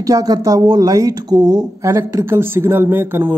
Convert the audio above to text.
क्या करता है, वो लाइट को इलेक्ट्रिकल सिग्नल में कन्वर्ट।